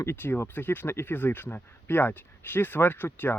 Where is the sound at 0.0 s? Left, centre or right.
Left.